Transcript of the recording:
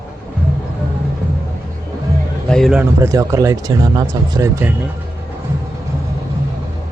లైవ్లో ప్రతి ఒక్కరు లైక్ చేయండి అన్న, సబ్స్క్రైబ్ చేయండి.